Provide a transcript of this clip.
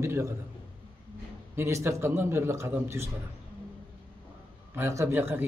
Бир эле кадам. Мен эс тарткандан бери эле кадам түз кадам. Аяка бияка.